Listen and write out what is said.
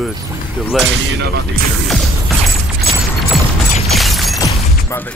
The land. You know about the